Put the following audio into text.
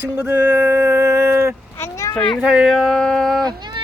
친구들. 안녕. 자, 인사해요.